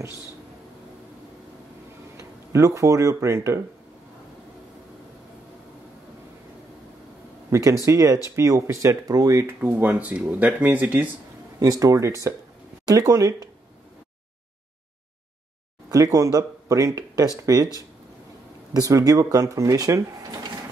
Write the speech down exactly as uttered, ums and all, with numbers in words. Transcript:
Look for your printer. We can see H P OfficeJet Pro eight two one zero. That means it is installed itself. Click on it. Click on the print test page. This will give a confirmation.